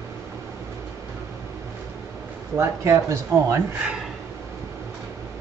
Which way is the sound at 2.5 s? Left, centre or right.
Right.